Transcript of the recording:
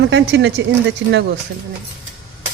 అందుకని ఇంత చిన్నగా వస్తున్నాను.